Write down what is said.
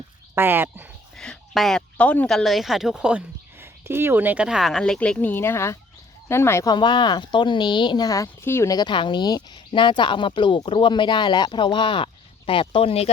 8ต้นกันเลยค่ะทุกคน ที่อยู่ในกระถางอันเล็กๆนี้นะคะ นั่นหมายความว่าต้นนี้นะคะ ที่อยู่ในกระถางนี้น่าจะเอามาปลูกร่วมไม่ได้แล้ว เพราะว่า8ต้นนี้ก็